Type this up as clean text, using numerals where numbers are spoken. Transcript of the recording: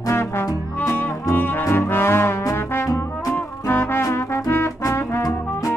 (no speech)